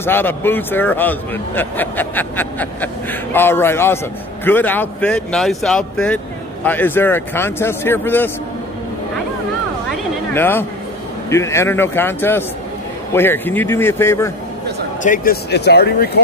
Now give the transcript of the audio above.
How to boost her husband. All right, awesome. Good outfit, nice outfit. Is there a contest here for this? I don't know. I didn't enter. No? You didn't enter no contest? Well, here, can you do me a favor? Yes, sir. Take this. It's already recorded.